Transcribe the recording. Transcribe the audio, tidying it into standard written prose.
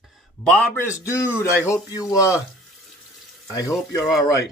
Barbarous Dude, I hope you're all right.